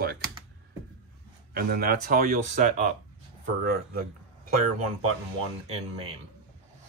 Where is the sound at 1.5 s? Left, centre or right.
Right.